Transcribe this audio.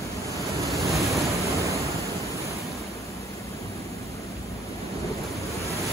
(no speech)